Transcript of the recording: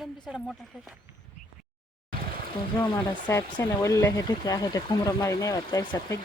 બિચારા મોટા થાય. તો જો અમારા સાહેબ છે ને, ઓલે હેઠેથી આ હેઠે ઘૂમરો મારીને આવ્યા, પૈસા થઈ.